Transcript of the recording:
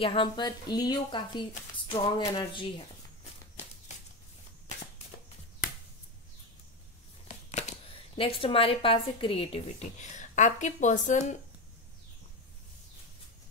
यहाँ पर लियो काफी स्ट्रॉन्ग एनर्जी है। नेक्स्ट हमारे पास है क्रिएटिविटी। आपके पर्सन।